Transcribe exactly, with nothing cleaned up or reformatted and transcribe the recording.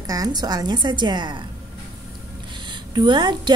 Soalnya saja. Dua.